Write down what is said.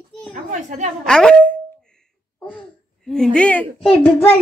Abo. Hindi. Happy birthday.